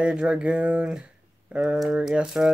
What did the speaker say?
Dragoon, or yes,